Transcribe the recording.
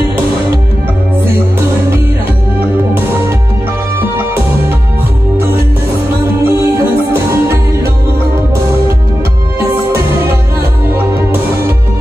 Se dormirán junto a las manijas de un reloj. Esperarán.